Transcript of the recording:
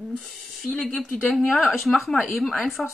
viele gibt, die denken, ja, ich mach mal eben einfach.